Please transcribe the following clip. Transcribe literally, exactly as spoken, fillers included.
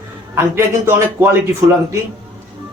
আংটিটা কিন্তু অনেক কোয়ালিটিফুল আংটি।